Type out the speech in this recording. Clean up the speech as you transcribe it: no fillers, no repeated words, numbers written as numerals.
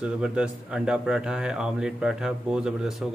ज़बरदस्त अंडा पराठा है, आमलेट पराठा बहुत ज़बरदस्त होगा।